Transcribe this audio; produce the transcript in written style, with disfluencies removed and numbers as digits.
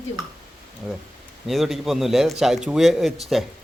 അതെ, മേതൂട്ടിക്ക് ഇപ്പോൾ ഒന്നുമില്ലേ? ചൂയ.